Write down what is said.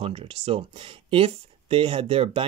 So if they had their